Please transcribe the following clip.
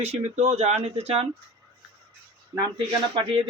সীমিত, যারা নিতে চান নাম ঠিকানা পাঠিয়ে।